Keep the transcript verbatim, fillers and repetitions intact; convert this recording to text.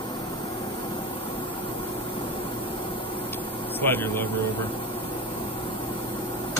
Slide your lever over.